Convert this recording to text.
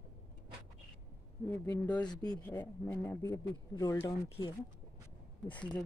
ये विंडोज़ भी है, मैंने अभी अभी रोल डाउन किया। This is.